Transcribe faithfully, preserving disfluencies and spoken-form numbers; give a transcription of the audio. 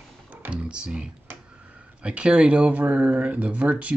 Let's see. I carried over the Virtue.